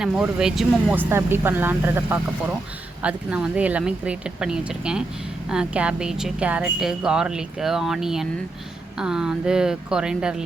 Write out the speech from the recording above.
நம்ம ஒரு வெஜ் மோமோஸ் தான் எப்படி பண்ணலான்றதை பார்க்க போகிறோம். அதுக்கு நான் வந்து எல்லாமே கிரேட்டட் பண்ணி வச்சுருக்கேன். Cabbage, carrot, garlic, onion, வந்து கொரியண்டர்.